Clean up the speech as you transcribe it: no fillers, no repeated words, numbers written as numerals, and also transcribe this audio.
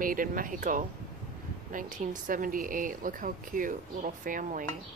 Made in Mexico, 1978. Look how cute, little family.